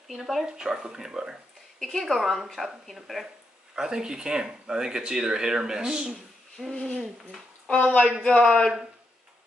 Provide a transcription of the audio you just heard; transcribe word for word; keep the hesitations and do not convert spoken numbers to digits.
Peanut butter? Chocolate peanut butter. You can't go wrong with chocolate peanut butter. I think you can. I think it's either a hit or miss. Oh my god.